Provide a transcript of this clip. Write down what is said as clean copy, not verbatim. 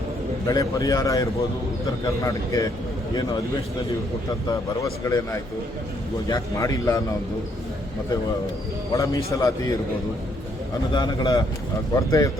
ಬೆಳೆ ಪರಿಹಾರ ಇರ್ಬೋದು, ಉತ್ತರ ಕರ್ನಾಟಕಕ್ಕೆ ಏನು ಅಧಿವೇಶನದಲ್ಲಿ ಇವ್ರು ಕೊಟ್ಟಂಥ ಭರವಸೆಗಳೇನಾಯಿತು, ಇವಾಗ ಯಾಕೆ ಮಾಡಿಲ್ಲ ಅನ್ನೋ ಒಂದು, ಮತ್ತು ಒಳ ಮೀಸಲಾತಿ ಇರ್ಬೋದು, ಅನುದಾನಗಳ ಕೊರತೆ.